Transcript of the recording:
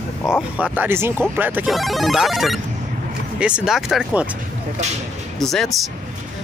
Ó, o Atarizinho completo aqui, ó. Um Dactar. Esse Dactar quanto? 200?